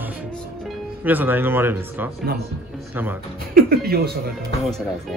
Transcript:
皆さん何飲まれるんですか？生。生。容赦ないから。容赦ないですね。